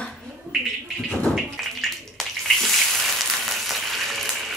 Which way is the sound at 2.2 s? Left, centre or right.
Centre.